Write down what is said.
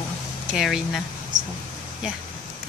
Carry na. So, yeah.